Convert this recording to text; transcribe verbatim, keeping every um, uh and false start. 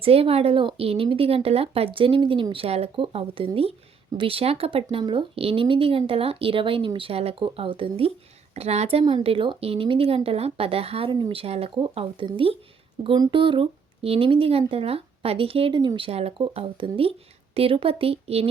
విజయవాడలో ఎనిమిది గంటల పద్దెనిమిది నిమిషాలకు అవుతుంది. విశాఖపట్నంలో ఎనిమిది గంటల ఇరవై నిమిషాలకు అవుతుంది. రాజమండ్రిలో ఎనిమిది గంటల పదహారు నిమిషాలకు అవుతుంది. గుంటూరు ఎనిమిది గంటల పదిహేడు నిమిషాలకు అవుతుంది. తిరుపతి ఎనిమిది.